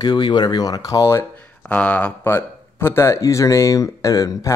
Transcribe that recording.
GUI, whatever you want to call it. But put that username and